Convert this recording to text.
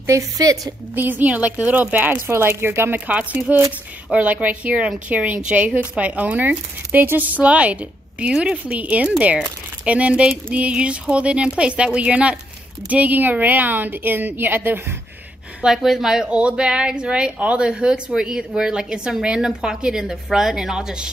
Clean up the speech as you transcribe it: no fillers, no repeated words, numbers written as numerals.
They fit these, you know, like the little bags for like your Gamakatsu hooks, or like right here, I'm carrying J hooks by Owner. They just slide beautifully in there. And then you just hold it in place. That way you're not digging around in, you know, at the, like with my old bags, right? All the hooks were like in some random pocket in the front and all just